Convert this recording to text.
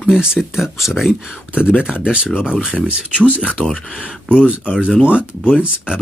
176 وتدريبات على الدرس الرابع والخامس. Choose اختار. Prose are the نقط points.